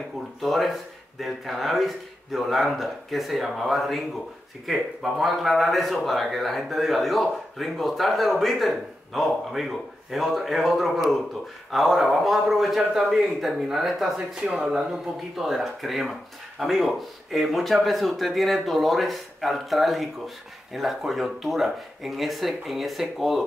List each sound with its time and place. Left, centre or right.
0.4 s speech: centre